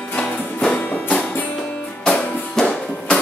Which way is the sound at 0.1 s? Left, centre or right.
Left.